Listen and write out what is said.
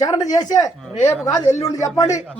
విచారణ చేసే రేపు కాదు ఎల్లుండి చెప్పండి.